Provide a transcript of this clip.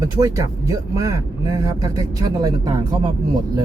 มันช่วยจับเยอะมากนะครับทั้ง traction อะไรต่างๆ เข้ามาหมดเลย